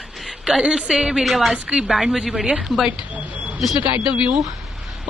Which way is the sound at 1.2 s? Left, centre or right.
Centre.